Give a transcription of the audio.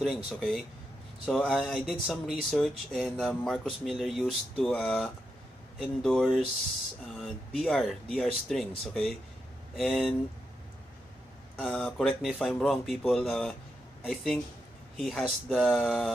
Strings, okay? So I did some research, and Marcus Miller used to endorse DR strings, okay? And correct me if I'm wrong, people, I think he has the